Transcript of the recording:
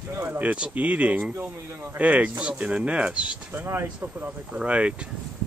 It's eating eggs in a nest. Right.